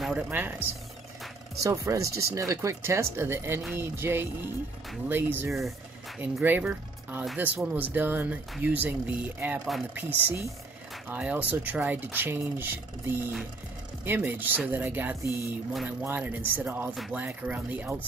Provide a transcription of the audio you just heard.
Out at my eyes. So friends, just another quick test of the NEJE laser engraver. This one was done using the app on the PC. I also tried to change the image so that I got the one I wanted instead of all the black around the outside.